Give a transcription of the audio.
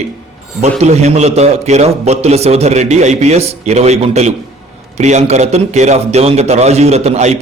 Battula Hemalatha care of Battula Shivadhar Reddy IPS 20 గుంటలు. Priyanka Ratan care of దివంగత రాజీవ్ రతన్.